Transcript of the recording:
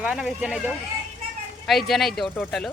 ನಾವು ಎಷ್ಟು ಜನ ಇದ್ದೆವು? ಐದು ಜನ ಇದ್ದೆವು ಟೋಟಲು.